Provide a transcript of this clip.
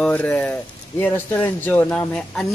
और ये रेस्टोरेंट जो नाम है।